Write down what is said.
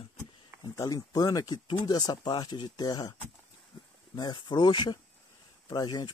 A gente tá limpando aqui tudo essa parte de terra, né, frouxa, pra gente.